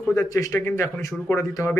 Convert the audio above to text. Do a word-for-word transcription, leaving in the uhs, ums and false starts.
খোঁজার চেষ্টা কিন্তু এখনই শুরু করে দিতে হবে।